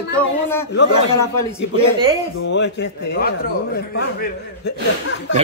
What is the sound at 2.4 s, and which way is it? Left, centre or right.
Speech, left.